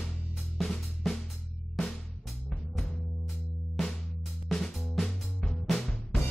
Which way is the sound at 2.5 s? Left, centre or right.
Centre.